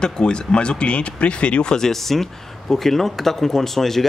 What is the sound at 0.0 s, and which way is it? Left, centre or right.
Speech, left.